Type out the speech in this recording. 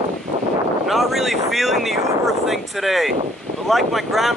Not really feeling the Uber thing today, but like my grandpa.